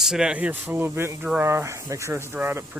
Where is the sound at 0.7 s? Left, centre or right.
Right.